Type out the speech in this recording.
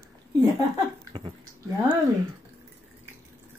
Yeah. Yummy.